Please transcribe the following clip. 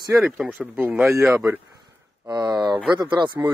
Серый, потому что это был ноябрь. В этот раз мы